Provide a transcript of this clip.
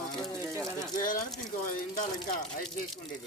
చేయాలంటే దీనికి ఉండాలి, ఇంకా హైట్ చేసుకుండేది.